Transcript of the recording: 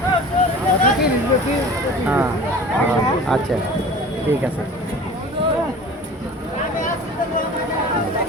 হ্যাঁ, আচ্ছা, ঠিক আছে।